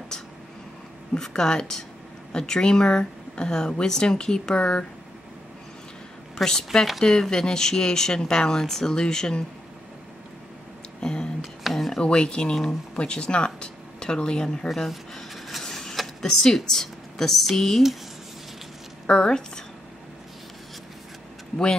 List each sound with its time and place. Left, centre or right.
1.1 s speech: centre
6.3 s speech: centre
11.0 s a sound: centre
12.0 s speech: centre
14.8 s a sound: centre
15.6 s speech: centre
19.0 s speech: centre